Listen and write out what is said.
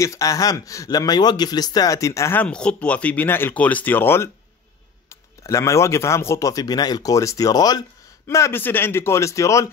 لما يوقف الستاتين أهم خطوة في بناء الكوليسترول، لما يوقف أهم خطوة في بناء الكوليسترول ما بيصير عندي كوليسترول.